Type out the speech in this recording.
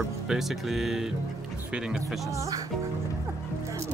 Basically feeding the fishes.